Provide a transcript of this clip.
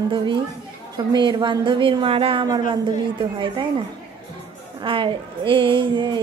বান্ধবী, সব মেয়ের বান্ধবীর মারা আমার বান্ধবী তো হয়, তাই না? আর এই যে।